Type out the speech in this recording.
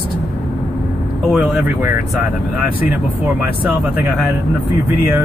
Oil everywhere inside of it. I've seen it before myself. I think I've had it in a few videos.